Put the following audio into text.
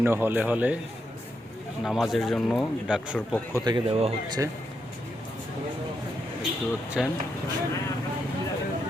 হলে হলে নামাজের জন্য ডাকসুর পক্ষ থেকে দেওয়া হচ্ছে, দেখতে পাচ্ছেন।